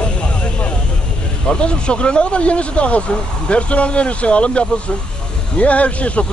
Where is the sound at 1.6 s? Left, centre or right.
Left.